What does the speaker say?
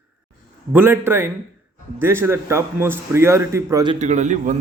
Bullet train ದೇಶದ top most priority ಪ್ರಾಜೆಕ್ಟ್ಗಳಲ್ಲಿ ಒಂದು.